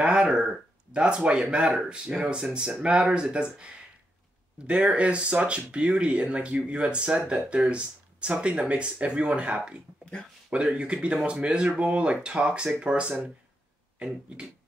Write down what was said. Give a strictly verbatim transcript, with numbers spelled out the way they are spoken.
Matter. That's why it matters. You Yeah. know, since it matters, it does. There is such beauty in, like you you had said that there's something that makes everyone happy. Yeah. Whether you could be the most miserable, like toxic person, and you could.